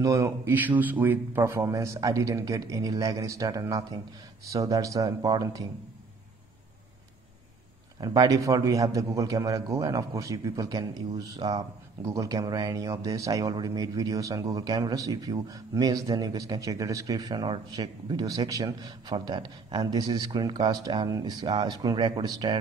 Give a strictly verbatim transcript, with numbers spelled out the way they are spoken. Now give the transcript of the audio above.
No issues with performance. I didn't get any lag and stutter, nothing. So that's the important thing. And by default we have the Google Camera Go, and of course you people can use uh, Google Camera, any of this. I already made videos on Google Cameras. If you miss, then you guys can check the description or check video section for that. And this is screencast and uh, screen record.